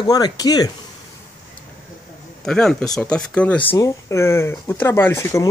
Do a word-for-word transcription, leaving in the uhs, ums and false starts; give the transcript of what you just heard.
Agora aqui, tá vendo, pessoal? Tá ficando assim, é, o trabalho fica muito.